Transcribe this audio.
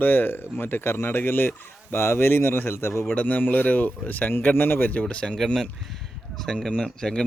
മറ്റേ കർണാടകയിൽ ബാവേലി എന്ന് പറഞ്ഞ സ്ഥലത്ത്. അപ്പോൾ ഇവിടെ നിന്ന് നമ്മളൊരു ശങ്കണ്ണനെ പരിചയപ്പെട്ടു. ശങ്കണ്ണൻ.